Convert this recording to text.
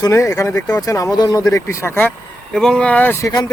এখানে দেখতে পাচ্ছেন আমোদর নদীর একটি শাখা এবং সেখান।